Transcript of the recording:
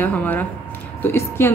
हमारा। तो इसके।